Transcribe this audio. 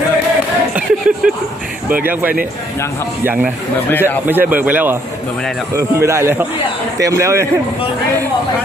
เบิกยังไฟนี้ ยังครับ ยังนะ ไม่ใช่ไม่ใช่เบิกไปแล้วเหรอ เบิกไม่ได้แล้ว เออไม่ได้แล้ว เต็มแล้วเนี่ย